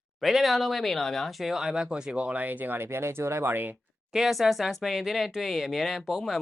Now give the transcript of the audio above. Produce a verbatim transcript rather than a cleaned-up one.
ပရိသတ်များအားလုံးပဲမင်္ဂလာပါ။ရွှေရော iPad ခွန်ရှိကို online အကျဉ်းကနေပြန်လည်ကြိုလိုက်ပါတယ်။ K S S စပိန်အသင်းနဲ့တွေ့ရင်အမြဲတမ်းပုံမှန်။